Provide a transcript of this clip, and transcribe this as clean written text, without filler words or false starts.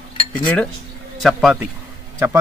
പിന്നീട് ചപ്പാത്തി.